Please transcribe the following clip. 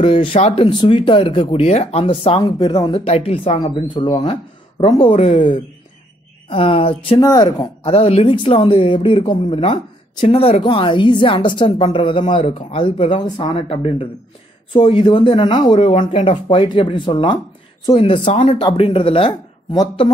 ஒரு short and ஸ்வீட்டாக இருக்கக்கூடிய அந்த சாங் பேர் தான் வந்து டைட்டில் சாங் அப்படின்னு சொல்லுவாங்க. ரொம்ப ஒரு சின்னதாக இருக்கும். அதாவது லிரிக்ஸில் வந்து எப்படி இருக்கும் அப்படின்னு பார்த்தீங்கன்னா சின்னதாக இருக்கும், ஈஸியாக அண்டர்ஸ்டாண்ட் பண்ணுற விதமாக இருக்கும். அதுக்கு பேர் தான் வந்து சானட் அப்படின்றது. ஸோ இது வந்து என்னென்னா ஒரு one kind of poetry அப்படின்னு சொல்லலாம். ஸோ இந்த சானட் அப்படின்றதுல மொத்தமாக